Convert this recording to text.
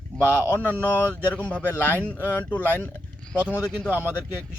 বা অন্যান্য যেরকমভাবে line to line প্রথমত কিন্তু আমাদেরকে একটি।